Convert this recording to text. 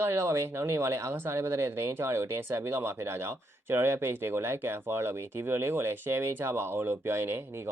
တော့ပါပဲ။နောက်နေ့မှာလည်းအားကစားနဲ့ပတ်သက်တဲ့သတင်းအကြောင်းတွေကိုတင်ဆက်ပေးတော့မှာဖြစ်တာကြောင့်ကျွန်တော်ရဲ့ page တွေကို like and follow လုပ်ပြီးဒီ video လေးကိုလည်း share ပေးကြပါဦးလို့ပြောရင်းနဲ့ဒီ